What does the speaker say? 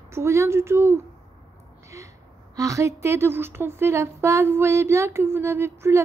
Pour rien du tout. Arrêtez de vous schtroumpfer la face, vous voyez bien que vous n'avez plus la